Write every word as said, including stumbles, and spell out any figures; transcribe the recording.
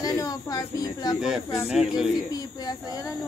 You don't know far people are come from. You see people, so you don't know.